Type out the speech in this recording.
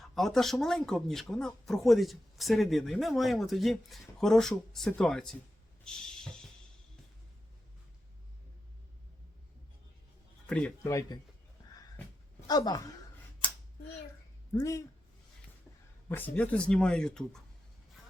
А ота, що маленька обніжка, вона проходить всередину. І ми маємо тоді хорошу ситуацію. Привіт, давай п'ять. Аба. Ні. Ні. Максим, я тут знімаю YouTube.